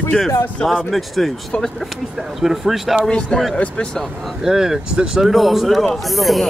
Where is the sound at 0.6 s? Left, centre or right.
Left.